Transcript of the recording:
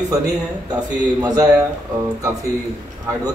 Funny है, काफ़ी मज़ा आया, काफ़ी हार्डवर्क।